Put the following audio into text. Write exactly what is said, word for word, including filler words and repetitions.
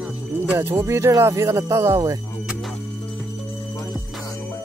你的左边这拉非常的大啥喂。